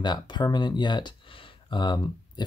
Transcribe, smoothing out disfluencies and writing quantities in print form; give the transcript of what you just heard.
That permanent yet. If